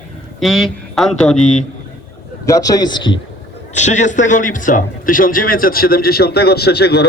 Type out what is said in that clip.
I Antoni Gaczyński. 30 lipca 1973